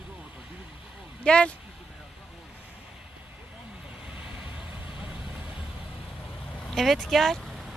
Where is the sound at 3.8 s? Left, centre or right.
Right.